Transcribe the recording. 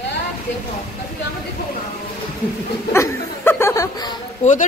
वो तो।